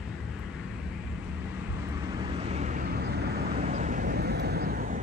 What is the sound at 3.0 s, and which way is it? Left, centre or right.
Vehicle, right.